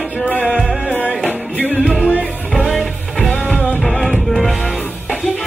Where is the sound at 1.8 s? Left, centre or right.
Right.